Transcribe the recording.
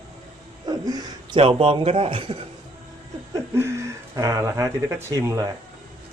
แจ่วบองก็ได้ ละฮะทีนี้ก็ชิมเลย